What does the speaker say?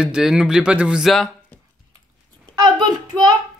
N'oubliez pas de vous Abonne-toi.